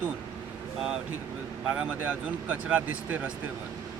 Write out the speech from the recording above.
भागामध्ये अजून कचरा दिसते रस्त्यावर.